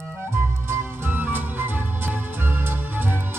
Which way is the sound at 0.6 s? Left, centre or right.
Right.